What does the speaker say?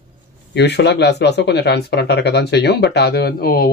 யூஸ்வலாக கிளாஸ் பிராஸோ கொஞ்சம் டிரான்ஸ்பரண்ட்டாக இருக்க தான் செய்யும். பட் அது வந்து